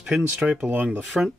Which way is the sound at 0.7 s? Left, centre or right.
Right.